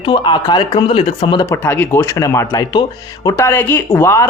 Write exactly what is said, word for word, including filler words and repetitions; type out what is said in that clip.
ಆ ಕಾರ್ಯಕ್ರಮದಲ್ಲಿ ಇದಕ್ಕೆ ಸಂಬಂಧಪಟ್ಟ ಹಾಗೆ ಘೋಷಣೆ ಮಾಡಲಾಯಿತು. ಒಟ್ಟಾರೆಯಾಗಿ ವಾರ.